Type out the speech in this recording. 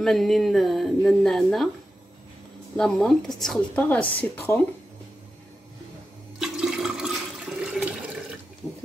Aman-nni n nneɛneɛ, la menthe, ad tt-xelṭeɣ ɣer citron.